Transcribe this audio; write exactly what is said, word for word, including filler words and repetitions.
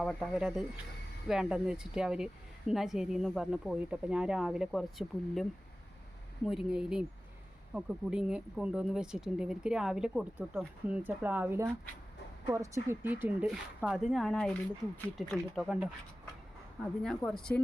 അവരത് വേണ്ടെന്ന് വെച്ചിട്ട് അവർ എന്നാൽ ശരിയെന്ന് പറഞ്ഞ് പോയിട്ട്. അപ്പോൾ ഞാൻ രാവിലെ കുറച്ച് പുല്ലും മുരിങ്ങയിലയും ഒക്കെ കൂടി ഇങ്ങ് കൊണ്ടുവന്ന് വെച്ചിട്ടുണ്ട്. ഇവർക്ക് രാവിലെ കൊടുത്തു കേട്ടോ. എന്ന് വെച്ചാൽ പ്ലാവില കുറച്ച് കിട്ടിയിട്ടുണ്ട്. അപ്പോൾ അത് ഞാൻ അയലിൽ തൂക്കിയിട്ടിട്ടുണ്ട് കേട്ടോ. കണ്ടോ, അത് ഞാൻ കുറച്ച്.